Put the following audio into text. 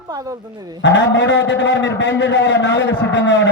అన్నా మూడవ జత వారు మీరు బయలుదేరాలి, నాలుగు సిద్ధంగా.